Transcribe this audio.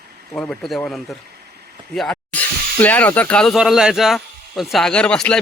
तुम्हाला भेटतो तेव्हा नंतर. या प्लॅन होता काजू चोरायला जायचा, पण सागर बसलाय.